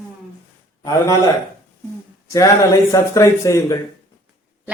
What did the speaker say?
அதனால சேனலை சப்ஸ்கிரைப் செய்யுங்கள்.